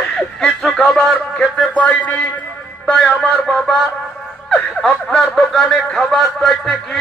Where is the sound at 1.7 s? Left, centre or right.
Left.